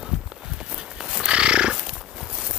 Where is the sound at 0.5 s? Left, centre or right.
Centre.